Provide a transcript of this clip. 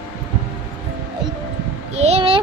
ये मेरे।